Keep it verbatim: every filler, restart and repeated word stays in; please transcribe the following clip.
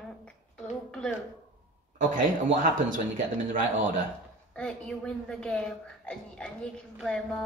Blue, blue. Okay, and what happens when you get them in the right order? Uh, you win the game and, and you can play more.